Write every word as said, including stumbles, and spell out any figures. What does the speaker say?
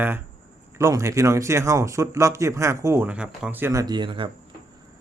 ลงให้พี่น้อง FC เฮาชุดล็อกยี่สิบห้าคู่นะครับของเซียนนาดีนะครับ